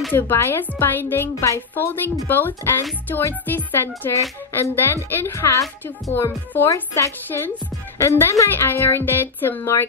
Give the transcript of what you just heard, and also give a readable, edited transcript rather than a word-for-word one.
To bias binding by folding both ends towards the center and then in half to form 4 sections, and then I ironed it to mark.